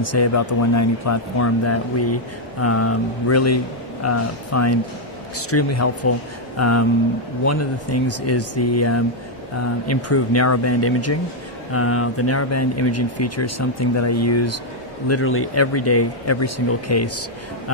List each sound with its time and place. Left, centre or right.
0.0 s speech: left